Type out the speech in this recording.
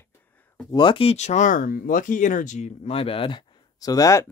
Lucky Charm. Lucky Energy. My bad. So that.